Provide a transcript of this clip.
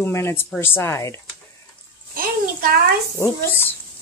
Minutes per side. And you guys, Oops.